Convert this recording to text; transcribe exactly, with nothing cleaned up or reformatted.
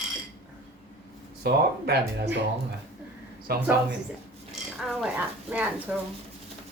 สองด้านนี่ละสองอ่ะสองสองเนี่ย เอาไว้อ่ะไม่อ่านโชว์